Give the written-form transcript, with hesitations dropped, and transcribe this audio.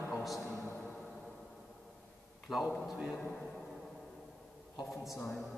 Ausgehen. Glaubend werden, hoffend sein.